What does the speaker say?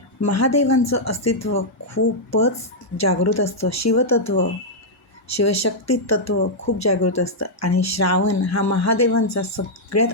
महादेवांचं अस्तित्व खूपच जागृत असतं. शिवतत्व, शिवशक्ती तत्व खूप जागृत असतं आणि श्रावण हा महादेवांचा सगळ्यात.